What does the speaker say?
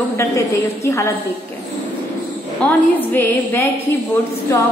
लोग डरते थे उसकी हालत देख के। On his way back he would stop.